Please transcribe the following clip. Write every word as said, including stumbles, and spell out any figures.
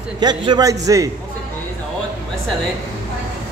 O que é que você vai dizer? Com certeza, ótimo, excelente.